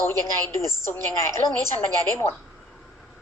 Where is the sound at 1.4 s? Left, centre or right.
Left.